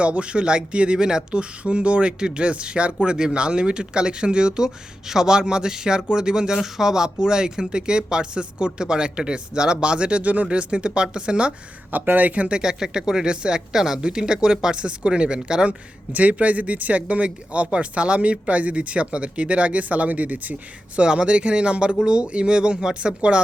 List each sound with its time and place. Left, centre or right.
0.0 s speech: right
11.9 s speech: right
16.1 s speech: right
20.9 s speech: right